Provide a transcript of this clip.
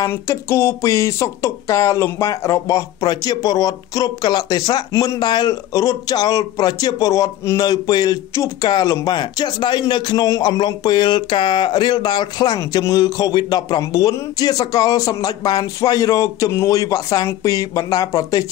នគិតគូរពីសុខទុក្ខការលំបាករបស់ប្រជាពលរដ្ឋគ្រប់កលៈទេសៈ មិនដែលរត់ចោលប្រជាពលរដ្ឋនៅពេលជួបការលំបាក។ ជាក់ស្ដែងនៅក្នុងអំឡុងពេលការរាលដាលខ្លាំងជំងឺ Covid-19 ជាសកល សម្ដេចបានស្វែងរកជំនួយវ៉ាក់សាំងពីបណ្ដាប្រទេស។